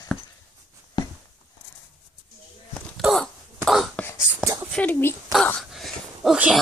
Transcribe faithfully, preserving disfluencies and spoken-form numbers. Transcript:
Oh, oh, stop hitting me. Oh, okay.